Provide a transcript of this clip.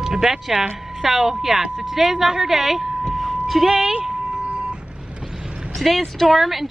I betcha. So yeah, so today is not her day. Today is Storm and